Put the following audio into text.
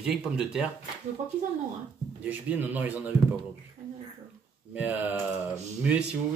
Vieilles pommes de terre. Je crois qu'ils en ont, hein. Des jbines, non, ils en avaient pas aujourd'hui. Mais si vous